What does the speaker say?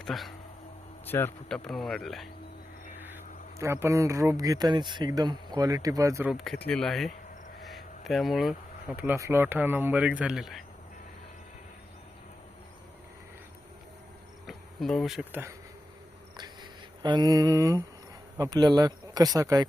4 फुटापर्यंत वाढला आहे. आपण रोप घेतानाच एकदम क्वालिटीबाज रोप घेतलेला आहे, त्यामुळं आपला प्लॉट हा नंबर 1 झालेला आहे. बघू शकता. आणि आपल्याला कसा काय.